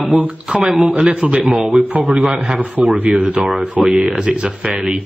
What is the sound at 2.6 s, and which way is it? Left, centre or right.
Speech, right.